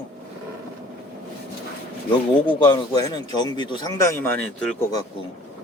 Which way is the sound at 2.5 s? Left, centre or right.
Centre.